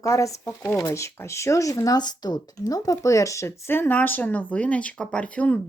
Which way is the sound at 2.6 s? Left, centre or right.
Left.